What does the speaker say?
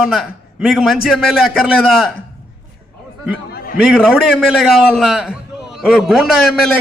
ఉన్నా, మీకు మంచి ఎమ్మెల్యే అక్కర్లేదా? మీకు రౌడీ ఎమ్మెల్యే కావాలన్నా, ఓ గూండా ఎమ్మెల్యే?